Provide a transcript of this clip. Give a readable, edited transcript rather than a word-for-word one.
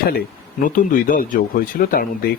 সালে নতুন দুই দল যোগ হয়েছিল, তার মধ্যে।